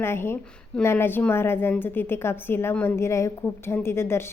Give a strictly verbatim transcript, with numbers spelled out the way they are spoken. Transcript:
आहे. नानाजी महाराजांचं तिथे कापसीला मंदिर आहे. खूप छान तिथे दर्शन.